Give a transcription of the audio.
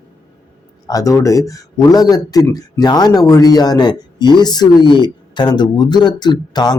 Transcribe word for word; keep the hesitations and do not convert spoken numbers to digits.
அதோடு உலகத்தின் ஞான ஒளியான இயேசுவையே தனது உதரத்தில் தாங்.